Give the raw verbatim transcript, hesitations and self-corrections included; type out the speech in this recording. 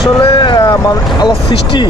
আসলে আল্লাহর সৃষ্টি।